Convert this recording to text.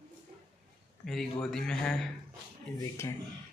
मेरी गोदी में है, ये देखें।